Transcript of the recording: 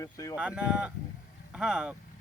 आणि हा.